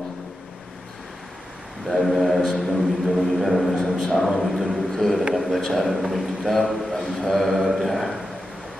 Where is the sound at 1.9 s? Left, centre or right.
Centre.